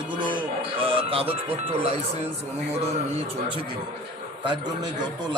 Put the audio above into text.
এগুলো কাগজপত্র, লাইসেন্স, অনুমোদন নিয়ে চলছে কিনা, তার জন্য যত।